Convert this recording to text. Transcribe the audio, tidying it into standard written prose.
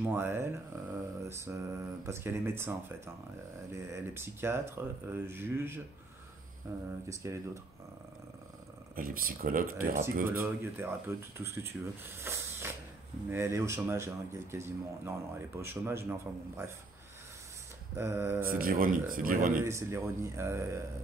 À elle, parce qu'elle est médecin en fait, hein. Elle est psychiatre, juge, qu'est-ce qu'elle est d'autre? Elle est psychologue, Elle est thérapeute. Psychologue, thérapeute, tout ce que tu veux. Mais elle est au chômage, hein, quasiment. Non, non, elle est pas au chômage, mais enfin bon, bref. C'est de l'ironie, c'est de l'ironie. Ouais, c'est de l'ironie.